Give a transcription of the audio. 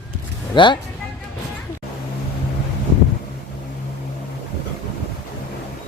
¿Verdad?